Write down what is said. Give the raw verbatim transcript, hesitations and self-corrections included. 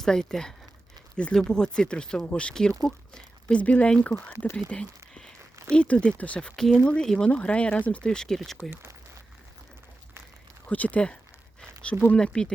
Знаєте, із любого цитрусового шкірку, без біленького, добрий день. І туди теж вкинули, і воно грає разом з тою шкірочкою. Хочете, щоб був напій.